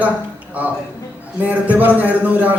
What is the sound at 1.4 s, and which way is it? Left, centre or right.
Speech, right.